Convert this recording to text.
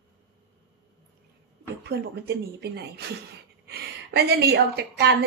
เดี๋ยวเพื่อนบอกมันจะหนีไปไหน มันจะหนีออกจากกันนะ